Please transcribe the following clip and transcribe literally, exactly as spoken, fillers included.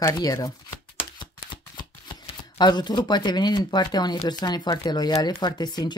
Carieră. Ajutorul poate veni din partea unei persoane foarte loiale, foarte sincere.